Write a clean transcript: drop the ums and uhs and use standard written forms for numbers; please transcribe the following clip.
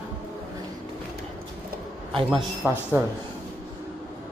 I must faster.